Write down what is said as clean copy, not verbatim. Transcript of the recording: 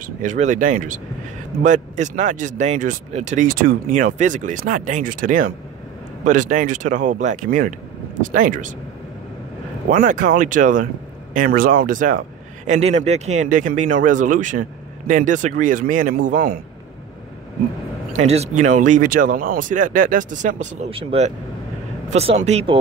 It's really dangerous. But it's not just dangerous to these two, you know, physically. It's not dangerous to them, but it's dangerous to the whole black community. It's dangerous. Why not call each other and resolve this out? And then if there can be no resolution, then disagree as men and move on. And just, you know, leave each other alone. See, that's the simple solution. But for some people,